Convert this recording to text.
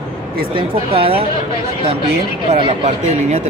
Está enfocada también para la parte de línea.